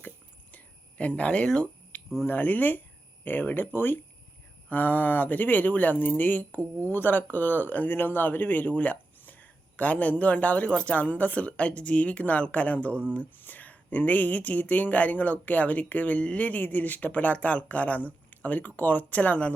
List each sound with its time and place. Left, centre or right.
0.5 s cricket: left
2.2 s speech: left
4.7 s speech: left